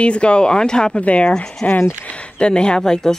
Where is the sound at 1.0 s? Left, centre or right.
Left.